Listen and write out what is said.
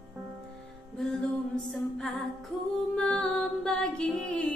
Belum sempat ku membagi.